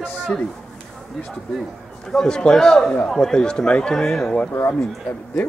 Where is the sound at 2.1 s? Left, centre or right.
Centre.